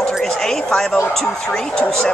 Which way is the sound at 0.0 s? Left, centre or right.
Centre.